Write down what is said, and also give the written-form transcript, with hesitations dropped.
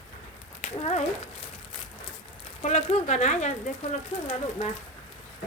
เฮ้ย คนละครึ่งก่อนนะอย่าเดี๋ยวคนละครึ่งนะลูกมา